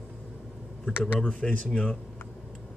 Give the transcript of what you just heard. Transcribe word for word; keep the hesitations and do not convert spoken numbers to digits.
Put the rubber facing up.